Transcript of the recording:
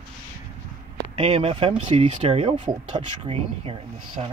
AM, FM, CD stereo, full touchscreen here in the center.